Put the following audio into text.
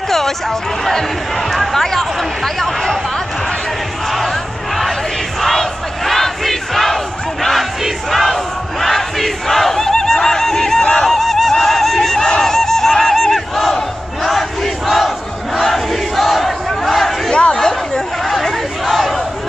Danke euch auch. War ja auch zu erwarten. Nazis raus! Nazis raus! Nazis raus! Nazis raus! Nazis raus! Nazis raus! Nazis raus! Nazis raus! Ja, wirklich.